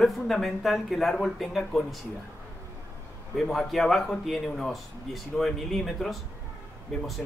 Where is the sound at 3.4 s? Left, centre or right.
Centre.